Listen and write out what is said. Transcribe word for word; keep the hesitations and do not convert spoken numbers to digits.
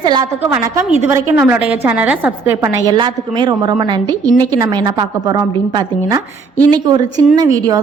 எல்லாத்துக்கும் வணக்கம். இது வரைக்கும் நம்மளுடைய சேனலை சப்ஸ்கிரைப் பண்ண எல்லாத்துக்குமே ரொம்ப ரொம்ப நன்றி. இன்னைக்கு நம்ம என்ன பார்க்க போகிறோம் அப்படின்னு பார்த்தீங்கன்னா, இன்னைக்கு ஒரு சின்ன வீடியோ.